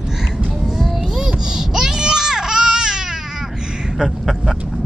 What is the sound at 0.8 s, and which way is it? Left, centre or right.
Baby cry, centre.